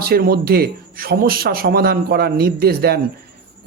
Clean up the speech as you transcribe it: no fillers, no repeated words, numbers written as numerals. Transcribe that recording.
মাসের মধ্যে সমস্যা সমাধান করার নির্দেশ দেন।